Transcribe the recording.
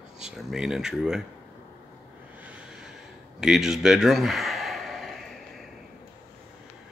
It's our main entryway. Gage's bedroom.